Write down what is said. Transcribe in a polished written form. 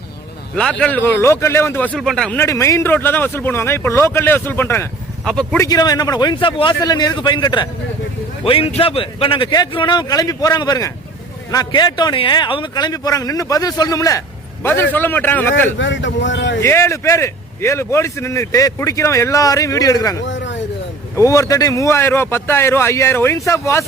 லோக்கல்லே வந்து வசூல் பண்றாங்க. முன்னாடி மெயின் ரோட்ல தான் வசூல் பண்ணுவாங்க, இப்ப லோக்கல்லே வசூல் பண்றாங்க. அப்ப குடிக்கிறவன் என்ன பண்ண? ஒயின் ஷாப் வாசல்ல நீ எதுக்கு ஃபைன் கட்டுற? ஒயின் ஷாப் இப்ப நாங்க கேட்கிறோம்னா அவங்க கிளம்பி போறாங்க பாருங்க. நான் கேட்டோனே அவங்க கிளம்பி போறாங்க. நின்னு பதில் சொல்லணும்ல, பதில் சொல்ல மாட்டாங்க மக்கள். 7 பேரு, 7 போலீஸ் நின்னுட்டு குடிக்கிறவன் எல்லாரையும் வீடியோ எடுக்கிறாங்க. ஒவ்வொருத்தட்டையும் 3000 ரூபாய், 10,000 ரூபாய், 5000. ஒயின் ஷாப் வாசல்.